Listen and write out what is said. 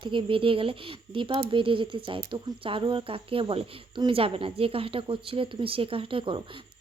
থেকে বেরিয়ে গেলে দীপাও বেরিয়ে যেতে চায়। তখন চারু আর কাকিয়া বলে, তুমি যাবে না, যে কাজটা করছিলে তুমি সে কাজটাই করো।